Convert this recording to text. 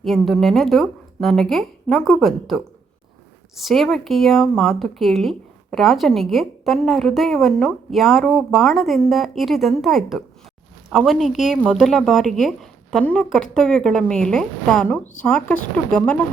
ಎಂದು ನೆನೆದು ನನಗೆ ನಗು ಬಂತು. ಸೇವಕಿಯ ಮಾತು ಕೇಳಿ ರಾಜನಿಗೆ ತನ್ನ ಹೃದಯವನ್ನು ಯಾರೋ ಬಾಣದಿಂದ ಇರಿದಂತಾಯಿತು. ಅವನಿಗೆ ಮೊದಲ ಬಾರಿಗೆ ತನ್ನ ಕರ್ತವ್ಯಗಳ ಮೇಲೆ ತಾನು ಸಾಕಷ್ಟು ಗಮನ.